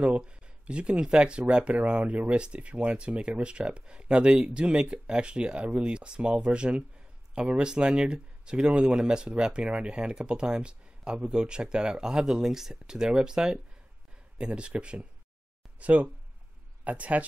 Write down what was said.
Is you can in fact wrap it around your wrist if you wanted to make it a wrist strap. Now they do make actually a really small version of a wrist lanyard, so if you don't really want to mess with wrapping it around your hand a couple times, I would go check that out. I'll have the links to their website in the description. So attach